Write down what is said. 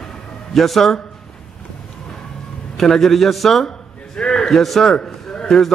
Yes, sir. Can I get a yes, sir? Yes, sir. Yes, sir. Here's the